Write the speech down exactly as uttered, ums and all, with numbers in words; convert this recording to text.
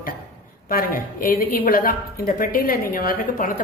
பாருங்க, இது இவ்வளோதான். இந்த பெட்டியில் நீங்கள் வர்றதுக்கு பணத்தை.